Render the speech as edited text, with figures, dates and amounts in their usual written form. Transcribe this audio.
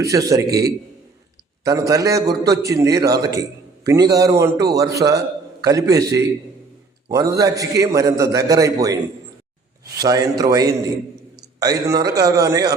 చూసేసరికి తన తల్లే గుర్తొచ్చింది రాధకి. పిన్నిగారు అంటూ వరుస కలిపేసి వనజాక్షికి మరింత దగ్గరైపోయింది. సాయంత్రం అయింది. 5:30 కాగానే.